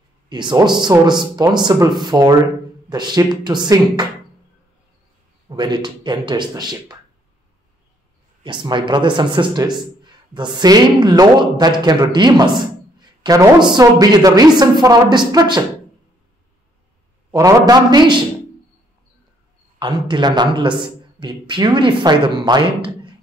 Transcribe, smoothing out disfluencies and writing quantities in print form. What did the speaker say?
is also responsible for the ship to sink when it enters the ship. Yes, my brothers and sisters, the same law that can redeem us can also be the reason for our destruction or our damnation. Until and unless we purify the mind.